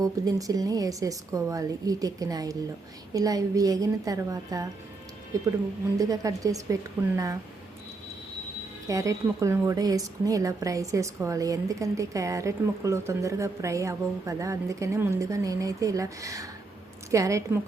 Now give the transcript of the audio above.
పోపు దినుసుల్ని వేసేసుకోవాలి ఈ టెక్కిన ఆయిల్లో. ఇలా ఇవి వేగిన తర్వాత ఇప్పుడు ముందుగా కట్ చేసి పెట్టుకున్న క్యారెట్ ముక్కలను కూడా వేసుకుని ఇలా ఫ్రై చేసుకోవాలి. ఎందుకంటే క్యారెట్ ముక్కలు తొందరగా ఫ్రై అవ్వవు కదా, అందుకనే ముందుగా నేనైతే ఇలా క్యారెట్ ముక్కలు.